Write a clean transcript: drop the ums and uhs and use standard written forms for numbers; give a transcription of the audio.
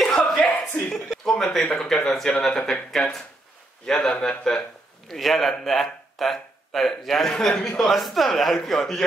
A geci! Kommenteljétek a kedvenc jeleneteteket. Jelenete. Jelenete. Azt nem lehet kimondani.